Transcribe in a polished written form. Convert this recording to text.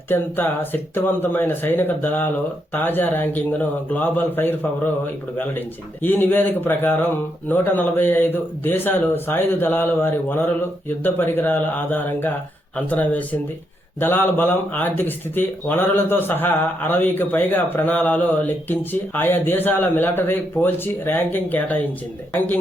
అత్యంత శక్తివంతమైన సైనిక దళాలు తాజా ర్యాంకింగ్ ను global fire power ఇప్పుడు వెల్లడించింది. ఈ నివేదిక ప్రకారం 145 దేశాలు సాయుధ దళాల వారి వనరులు, యుద్ధ పరికరాల ఆధారంగా అంచనా వేసింది. దళాల బలం, ఆర్థిక స్థితి, వనరులతో సహా 60కి పైగా ప్రణాళాలు లెక్కించి ఆయా దేశాల మిలిటరీ పోల్చి ర్యాంకింగ్ కేటాయించింది. ర్యాంకింగ్.